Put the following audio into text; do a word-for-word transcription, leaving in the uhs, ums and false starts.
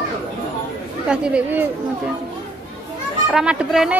Cah cilik iki mati. Ora madhep rene.